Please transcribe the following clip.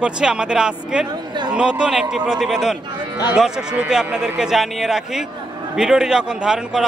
করছি আমাদের আজকের নতুন একটি প্রতিবেদন। দর্শক, শুরুতে আপনাদেরকে জানিয়ে রাখি, ভিডিওটি যখন ধারণ করা